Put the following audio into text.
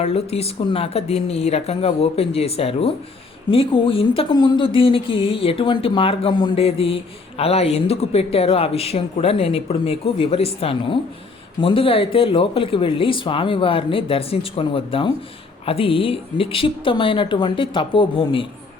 వాళ్ళు తీసుకున్నాక దీన్ని ఈ రకంగా ఓపెన్ చేశారు. మీకు ఇంతకుముందు దీనికి ఎటువంటి మార్గం ఉండేది, అలా ఎందుకు పెట్టారో ఆ విషయం కూడా నేను ఇప్పుడు మీకు వివరిస్తాను. ముందుగా అయితే లోపలికి వెళ్ళి స్వామివారిని దర్శించుకొని వద్దాం. అది నిక్షిప్తమైనటువంటి తపోభూమి.